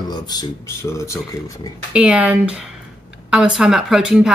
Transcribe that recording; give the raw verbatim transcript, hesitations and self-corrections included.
I love soup, so that's okay with me. And I was talking about protein powder.